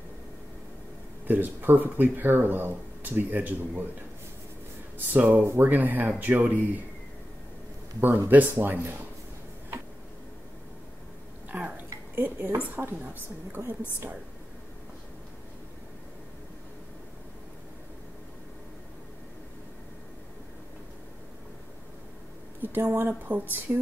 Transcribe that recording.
That is perfectly parallel to the edge of the wood. So we're going to have Jody burn this line now. All right, it is hot enough, so I'm going to go ahead and start. You don't want to pull too